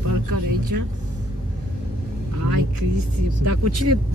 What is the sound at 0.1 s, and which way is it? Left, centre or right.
Speech, right.